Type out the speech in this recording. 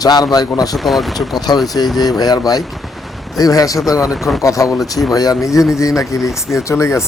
যার বাইক ওনার সাথে আমার কিছু কথা হয়েছে। এই যে ভাইয়ার বাইক, এই ভাইয়ার সাথে আমি অনেকক্ষণ কথা বলেছি। ভাইয়া নিজে নিজেই নাকি রিস্ক নিয়ে চলে গেছে।